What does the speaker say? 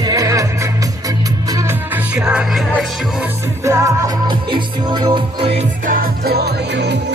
Я хочу всегда и всюду быть с тобою.